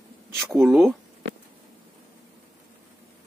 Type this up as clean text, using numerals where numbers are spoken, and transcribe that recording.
Descolou.